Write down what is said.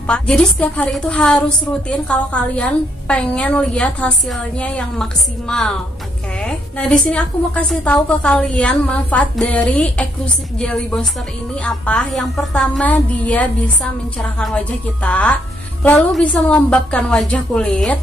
Jadi setiap hari itu harus rutin kalau kalian pengen lihat hasilnya yang maksimal. Oke. Nah, di sini aku mau kasih tahu ke kalian manfaat dari Exclusive Jelly Booster ini apa. Yang pertama, dia bisa mencerahkan wajah kita, lalu bisa melembabkan wajah kulit.